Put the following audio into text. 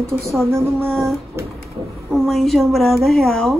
Eu tô só dando uma enjambrada real.